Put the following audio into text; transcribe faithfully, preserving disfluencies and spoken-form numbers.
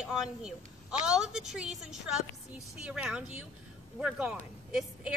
On you. All of the trees and shrubs you see around you were gone. This